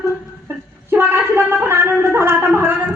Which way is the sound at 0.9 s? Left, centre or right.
Right.